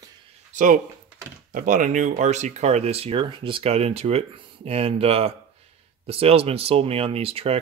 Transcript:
So I bought a new RC car this year, just got into it, and the salesman sold me on these